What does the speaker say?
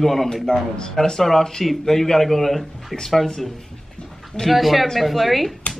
Going on McDonald's. Got to start off cheap, then you got to go to expensive. You going to share McFlurry?